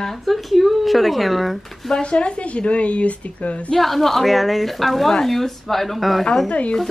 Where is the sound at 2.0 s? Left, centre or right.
Left.